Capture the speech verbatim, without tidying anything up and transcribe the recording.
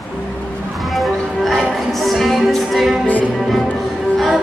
I can see the stupid.